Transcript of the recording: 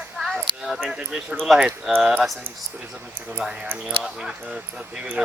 तर त्यांचे जे शेड्यूल आहेत, रासायनिक स्प्रेचं पण शेड्यूल आहे आणि ऑर्गॅनिकचं ते वेगळं.